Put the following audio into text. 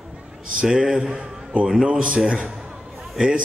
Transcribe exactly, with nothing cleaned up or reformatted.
Ser o no ser. Es.